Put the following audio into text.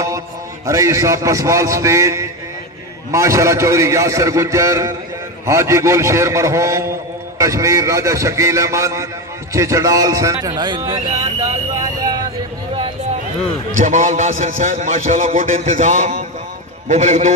Rice साहब Paswal state, माशाअल्लाह चौधरी यासिर गुज्जर, हाजी गुल शेर मरहूम कश्मीर, राजा शकील अहमद चिचडाल, जमाल नासिर साहब माशाअल्लाह गुड इंतजाम। मुबलिक।